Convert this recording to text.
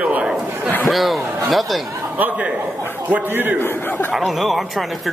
Like? No, nothing. Okay, what do you do? I don't know. I'm trying to figure.